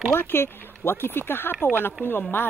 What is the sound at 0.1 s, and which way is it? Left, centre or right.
Speech, left.